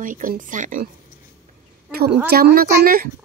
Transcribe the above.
កូនសាំងឈប់ចិញ្ចឹមណាកូនណា។